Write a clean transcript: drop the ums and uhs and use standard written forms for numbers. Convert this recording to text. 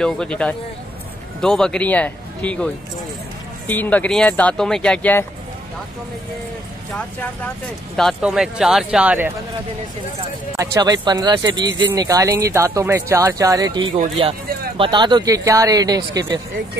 लोगों को दिखाए। दो बकरियां हैं, ठीक हो। तीन बकरियां हैं। दांतों में क्या क्या है? दांतों में ये चार चार दांत है। दांतों में चार चार है। 15 दिन ऐसे निकालेंगे। अच्छा भाई, 15 से 20 दिन निकालेंगी। दांतों में चार चार है, ठीक हो गया। बता दो कि क्या रेट है इसके फिर? एक।